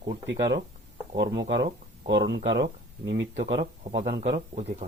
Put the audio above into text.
কর্তৃকারক, কর্মকারক, করণকারক, নিমিত্তকারক, অপাদানকারক, অধিকরণ।